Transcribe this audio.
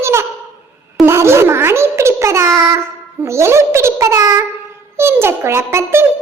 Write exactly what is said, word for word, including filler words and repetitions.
நரி மானை பிடிப்பதா, முயலை பிடிப்பதா என்ற குழப்பத்தில்.